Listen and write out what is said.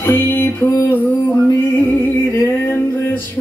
People who meet in this